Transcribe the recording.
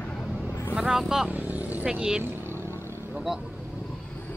Merokok 食煙。 Rokok.